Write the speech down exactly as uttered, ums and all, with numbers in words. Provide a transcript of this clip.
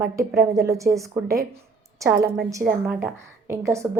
మట్టి ప్రమిదలో చేసుకుంటే చాలా మంచిదన్నమాట. ఇంకా శుభ్ర.